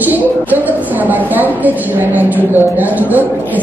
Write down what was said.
Jaga persahabatan, kejiranan juga dan juga.